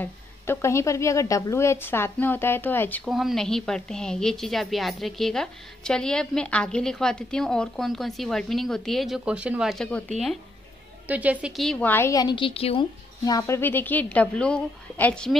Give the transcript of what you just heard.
तो कहीं पर भी अगर WH साथ में होता है तो H को हम नहीं पढ़ते हैं, ये चीज़ आप याद रखिएगा। चलिए अब मैं आगे लिखवा देती हूँ और कौन कौन सी वर्ड मीनिंग होती है जो क्वेश्चन वाचक होती हैं। तो जैसे कि वाई यानी कि क्यों, यहाँ पर भी देखिए WH में।